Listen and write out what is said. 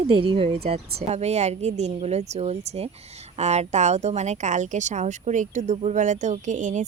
দেরি হয়ে যাচ্ছে। ভাবেই আর কি দিনগুলো চলছে। আর তাও তো মানে কালকে সাহস করে একটু দুপুরবেলাতে ওকে এনে।